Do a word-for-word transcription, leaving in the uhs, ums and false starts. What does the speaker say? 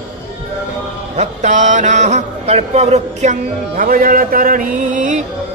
भक्तानां कल्पवृक्षं भवजलतरणी।